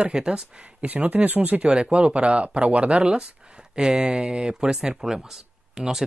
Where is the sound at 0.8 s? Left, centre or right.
Right.